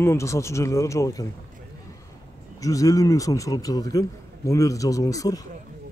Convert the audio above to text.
Жасачу жерлери жок экен. 150 000 сом сурап жатат экен. Номерди жазып алыңыздар.